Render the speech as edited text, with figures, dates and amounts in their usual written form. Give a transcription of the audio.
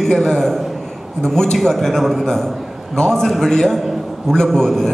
இந்த மூச்சு காற்று என்ன பண்ணுதுன்னா நாசல் வழியாக உள்ளே போகுது.